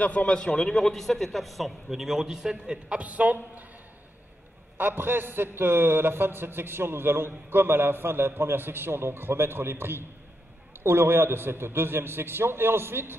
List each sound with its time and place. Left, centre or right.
0.0 s a man's voice: left; by 3.0 s centre
3.0 s a man's voice: right
4.7 s a man's voice: right